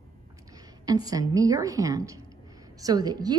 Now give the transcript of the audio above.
And send me your hand so that you